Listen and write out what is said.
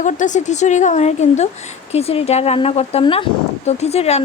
করতেছে খিচুড়ি খাওয়ানোর, কিন্তু খিচুড়িটা রান্না করতাম না। তো খিচুড়ি রান্না।